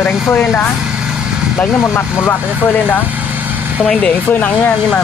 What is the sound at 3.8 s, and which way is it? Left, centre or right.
Speech, centre.